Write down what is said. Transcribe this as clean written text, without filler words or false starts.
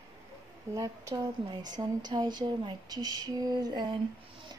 Laptop, my sanitizer, my tissues, and